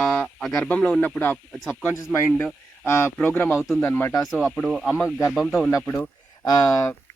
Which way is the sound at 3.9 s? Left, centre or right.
Left.